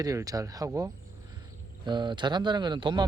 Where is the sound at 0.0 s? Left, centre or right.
Centre.